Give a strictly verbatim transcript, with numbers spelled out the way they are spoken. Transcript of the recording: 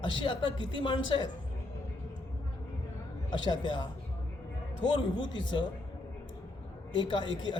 अशी आता किती माणसं आहेत? अशा त्या थोर विभूतीचं एकाएकी.